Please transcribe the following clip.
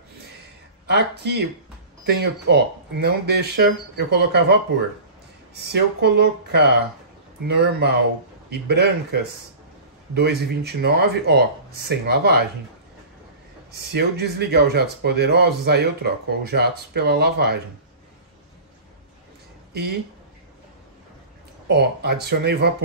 Aqui tem, ó, não deixa eu colocar vapor. Se eu colocar normal e brancas, 2,29, ó, sem lavagem. Se eu desligar os jatos poderosos, aí eu troco, ó, os jatos pela lavagem. E, ó, adicionei vapor.